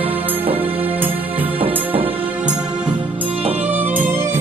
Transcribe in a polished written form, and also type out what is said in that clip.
(no speech)